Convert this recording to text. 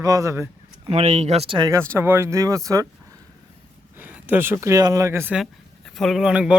পাওয়া যাবে। আমার এই গাছটা বয়স 2 বছর। তো শুক্রিয়া আল্লাহর কাছে, ফলগুলো অনেক বড়।